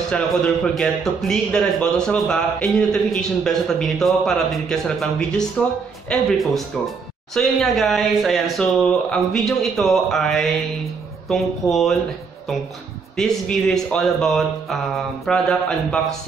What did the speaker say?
Channel ko, don't forget to click the red button sa baba and yung notification bell sa tabi nito para update ka sa lahat ng videos ko, every post ko. So yun nga guys, ayan, so ang video ito ay tungkol, this video is all about product unboxing.